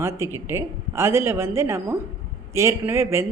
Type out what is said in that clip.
மாற்றிக்கிட்டு அதில் வந்து நம்ம ஏற்கனவே.